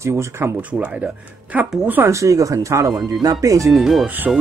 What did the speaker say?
几乎是看不出来的。它不算是一个很差的玩具。那变形你如果熟。